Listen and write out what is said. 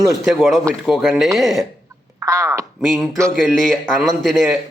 వస్తే గొడవ పెట్టుకోకండి. మీ ఇంట్లోకి వెళ్ళి అన్నం తినే.